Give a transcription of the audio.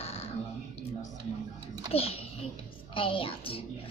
Ayo.